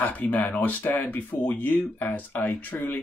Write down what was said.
Happy man. I stand before you as a truly